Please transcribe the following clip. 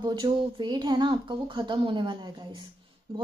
वो जो वेट है ना आपका वो ख़त्म होने वाला है गाइस। बहुत।